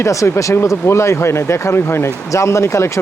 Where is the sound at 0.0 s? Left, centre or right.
Left.